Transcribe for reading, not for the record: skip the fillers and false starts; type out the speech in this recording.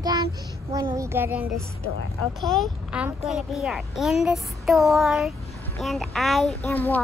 Again when we get in the store, okay? I'm gonna be in the store and I am walking.